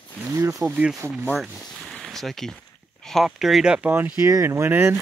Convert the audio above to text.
Beautiful, beautiful marten. Looks like he hopped right up on here and went in.